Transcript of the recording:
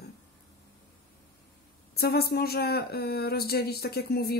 Co was może rozdzielić, tak jak mówiłam?